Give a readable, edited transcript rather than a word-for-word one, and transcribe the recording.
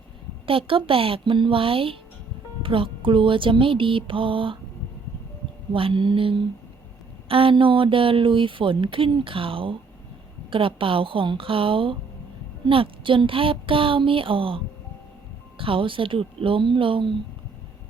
แต่ก็แบกมันไว้ เพราะกลัวจะไม่ดีพอ วันหนึ่ง อาโนเดินลุยฝนขึ้นเขา กระเป๋าของเขาหนักจนแทบก้าวไม่ออก เขาสะดุดล้มลง